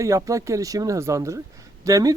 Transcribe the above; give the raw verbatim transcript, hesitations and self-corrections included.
Yaprak gelişimini hızlandırır. Demir.